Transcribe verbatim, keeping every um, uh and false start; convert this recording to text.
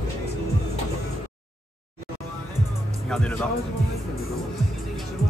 Regardez le bar.